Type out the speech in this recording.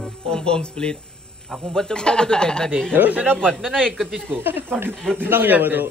Form split. Aku buat coba betul kan tadi. Bisa dapat, nah naik ke tisku. Sakit betul. Tenang ya betul.